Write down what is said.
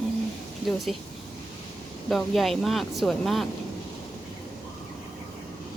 ดูสิ ดอกใหญ่มาก สวยมาก